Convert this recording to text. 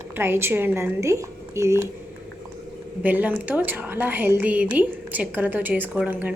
Try చేయండి అండి. ఇది బెల్లంతో చాలా హెల్దీ, ఇది చక్కెరతో చేసుకోవడం కంటే.